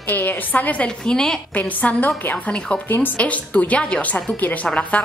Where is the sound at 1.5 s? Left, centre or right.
Left.